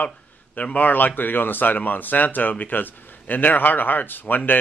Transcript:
They're more likely to go on the side of Monsanto because in their heart of hearts, one day